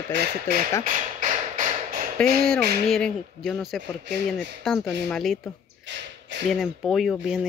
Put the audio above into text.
Pedacito de acá. Pero miren, yo no sé por qué viene tanto animalito. Vienen pollos, vienen.